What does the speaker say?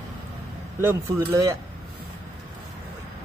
เริ่มฝืดเลยอะ